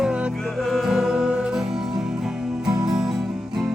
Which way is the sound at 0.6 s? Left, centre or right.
Centre.